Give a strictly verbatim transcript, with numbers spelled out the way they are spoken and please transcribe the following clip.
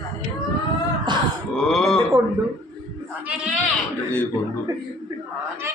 ഓ. കൊണ്ടു. കൊണ്ടു.